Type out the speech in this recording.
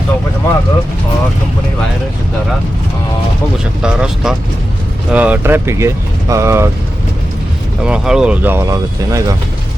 चौकाच्या मागं कंपनी बाहेरच जरा बघू शकता रस्ता ट्रॅफिक आहे, त्यामुळे हळूहळू जावं लागत आहे नाही का.